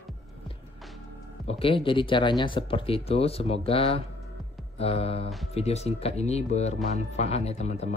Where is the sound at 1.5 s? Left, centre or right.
Centre.